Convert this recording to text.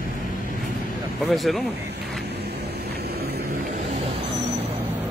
Vai vencer não, mano?